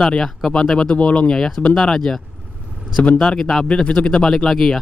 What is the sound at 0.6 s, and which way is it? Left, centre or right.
Speech, centre.